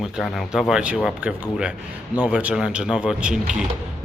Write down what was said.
Mój kanał, dawajcie łapkę w górę. Nowe challenge, nowe odcinki.